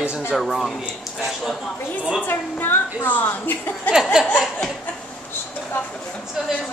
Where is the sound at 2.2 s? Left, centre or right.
Left.